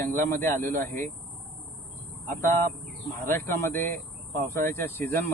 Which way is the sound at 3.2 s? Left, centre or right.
Left.